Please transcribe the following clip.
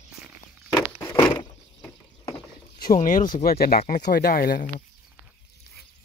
ช่วงนี้รู้สึกว่าจะดักไม่ค่อยได้แล้วนะครับ